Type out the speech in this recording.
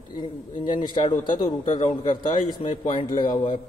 Engine start होता है तो रोटर राउंड करता है, इसमें पॉइंट लगा हुआ है।